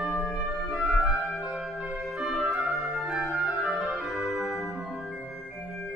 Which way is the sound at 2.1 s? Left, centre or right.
Centre.